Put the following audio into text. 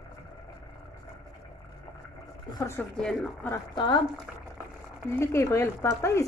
الخرشوف ديالنا راه طاب. اللي كيبغي البطاطا.